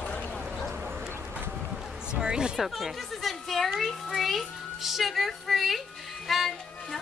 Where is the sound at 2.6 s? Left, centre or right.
Centre.